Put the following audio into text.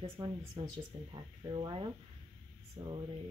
This one's just been packed for a while. So there you